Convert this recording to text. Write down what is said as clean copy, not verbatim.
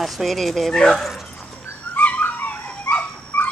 Sweetie baby.